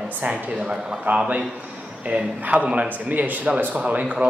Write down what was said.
Sahankeeda la qaaday, maxaad u malaynaysaa? Ma yahay shidaal la isku halayn karo?